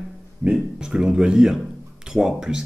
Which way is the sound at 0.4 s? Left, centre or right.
Centre.